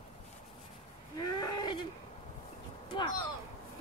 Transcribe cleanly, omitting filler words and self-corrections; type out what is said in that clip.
Oh.